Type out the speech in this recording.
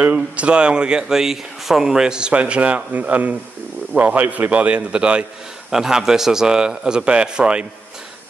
Today I'm going to get the front and rear suspension out and well, hopefully by the end of the day, and have this as a bare frame.